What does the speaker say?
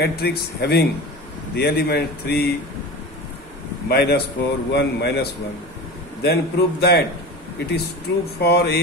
Matrix having the element 3, -4, 1, -1, then prove that it is true for A.